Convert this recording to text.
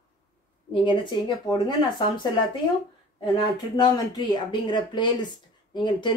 நீங்கள் என்ன செய்யுங்க, போடுங்க. நான் சம்ஸ் எல்லாத்தையும் நான் ட்ரிக்னாமெட்ரி அப்படிங்கிற பிளேலிஸ்ட் நீங்கள் 10.